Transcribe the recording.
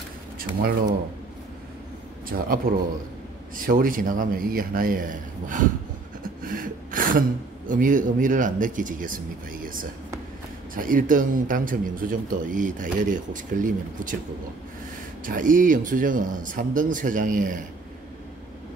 정말로 자, 앞으로 세월이 지나가면 이게 하나의 뭐 큰 의미를 안 느끼지겠습니까, 이게서. 자, 1등 당첨 영수증도 이 다이어리에 혹시 걸리면 붙일 거고. 자, 이 영수증은 3등 3장에.